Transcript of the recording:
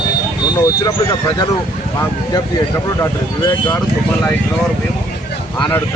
మొన్న వచ్చినప్పుడు ఇక ప్రజలు మాకు విజ్ఞప్తి చేసినప్పుడు డాక్టర్ వివేక్ గారు, తుమ్మల నాగేశ్వరరావు గారు, మేము ఆనాడు.